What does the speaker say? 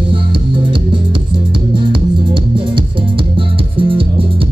(no speech)